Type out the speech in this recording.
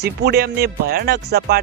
સીપુ ડેમની ભયાનક સપાટી.